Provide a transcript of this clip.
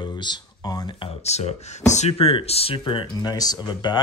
Goes on out. So super, super nice of a bag.